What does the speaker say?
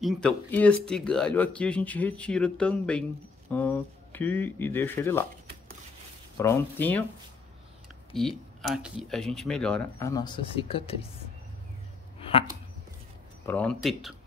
Então, este galho aqui a gente retira também. Aqui e deixa ele lá. Prontinho. E aqui a gente melhora a nossa cicatriz. Prontito.